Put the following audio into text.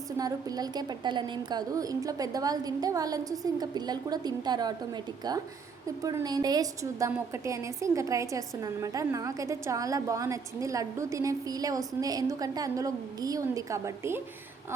ఇస్తున్నారు పిల్లలకే పెట్టాలని ఏం కాదు, ఇంట్లో పెద్దవాళ్ళు తింటే వాళ్ళని చూసి ఇంకా పిల్లలు కూడా తింటారు ఆటోమేటిక్గా. ఇప్పుడు నేను టేస్ట్ చూద్దాం ఒకటి అనేసి ఇంకా ట్రై చేస్తున్నాను అనమాట. నాకైతే చాలా బాగా నచ్చింది. లడ్డు తినే ఫీలే వస్తుంది, ఎందుకంటే అందులో గీ ఉంది కాబట్టి.